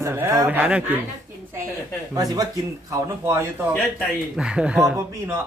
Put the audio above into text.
เขาไปหาแนวกิน หาแนวกินใส่ ว่าสิว่ากินข้าวน้ำพออยู่ต่อ เสียใจ พอบ่มีเนาะ